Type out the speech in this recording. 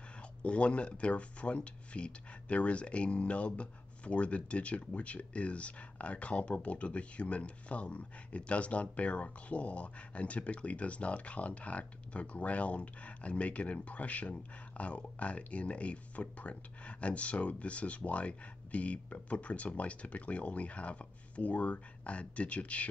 On their front feet, there is a nub for the digit which is comparable to the human thumb. It does not bear a claw and typically does not contact the ground and make an impression in a footprint. And so this is why the footprints of mice typically only have four digits.